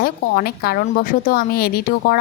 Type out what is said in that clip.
অনেক কারণবশত আমি এডিটও করা।